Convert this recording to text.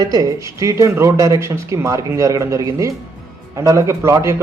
అయితే street and road డైరెక్షన్స్కి marking జరగడం జరిగింది. అండ్ అలాగే ప్లాట్ యొక్క